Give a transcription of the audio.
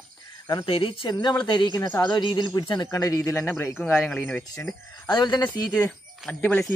കാരണം തെരിച്ച് എന്ത് നമ്മൾ തെരിയിക്കുന്ന സാധാ രീതിയിൽ പിടിച്ചാൽ നിൽക്കേണ്ട രീതിയിൽ തന്നെ ബ്രേക്കും കാര്യങ്ങളും ഇതിന് വെച്ചിട്ടുണ്ട്. അതുപോലെ തന്നെ സീറ്റ് അടിപൊളി.